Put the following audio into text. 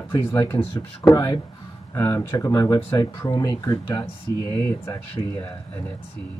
Please like and subscribe. Check out my website, promaker.ca. It's actually an Etsy